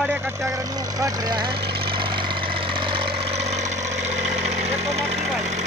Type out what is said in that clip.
कट्टा कर न्यू काट रहा है। देखो माटी भाई।